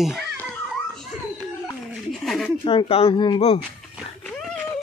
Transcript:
Ang kang bo.